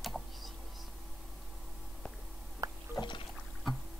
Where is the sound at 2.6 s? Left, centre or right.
Right.